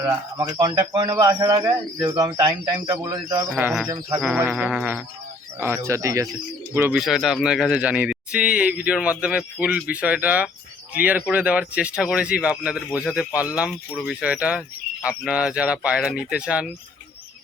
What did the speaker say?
আমাকে কন্ট্যাক্ট করে নেবো আসার আগে, যেহেতু আমি টাইমটা বলে দিতে পারবো কখন কি আমি থাকবো বাড়িতে। হ্যাঁ, আচ্ছা ঠিক আছে, পুরো বিষয়টা আপনার কাছে জানিয়ে দিচ্ছি। এই ভিডিওর মাধ্যমে ফুল বিষয়টা ক্লিয়ার করে দেওয়ার চেষ্টা করেছি বা আপনাদের বোঝাতে পারলাম পুরো বিষয়টা। আপনারা যারা পায়রা নিতে চান।